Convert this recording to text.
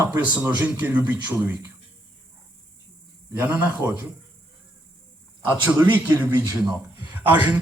Написано: жінки, любіть чоловіків? Я не знаходжу. А чоловіки, любіть жінок. А жінки.